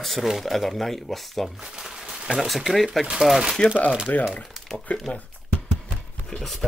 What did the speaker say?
Casserole the other night with them, and it was a great big bag. Here they are there. I'll put this.